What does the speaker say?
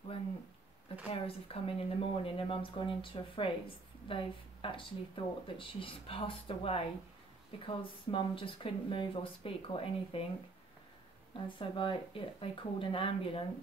When the carers have come in in the morning and Mum's gone into a freeze, they've actually thought that she's passed away because Mum just couldn't move or speak or anything. So they called an ambulance.